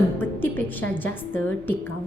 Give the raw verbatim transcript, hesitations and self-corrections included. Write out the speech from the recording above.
संपत्तीपेक्षा जास्त टिकाऊ.